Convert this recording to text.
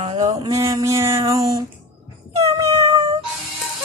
Meow meow.